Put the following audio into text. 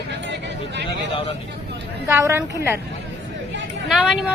गावरान खिल्लार. नाव आणि.